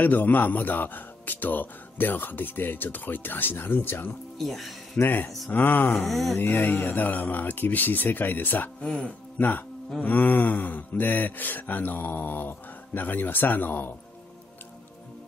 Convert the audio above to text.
けどまあまだきっと電話かかってきて、ちょっと来いって話になるんちゃうの？いや。ねえ。うん。いやいや、だからまあ厳しい世界でさ。なあ。うん。で、中にはさ、